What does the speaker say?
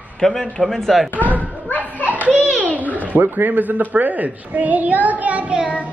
Come in, come inside. What's whipped cream? Whipped cream is in the fridge. Radio Gaga.